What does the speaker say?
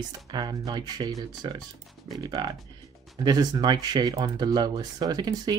And nightshaded, so it's really bad. And this is nightshade on the lowest. So as you can see,